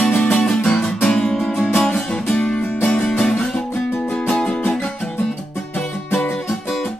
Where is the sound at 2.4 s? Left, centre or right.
Left.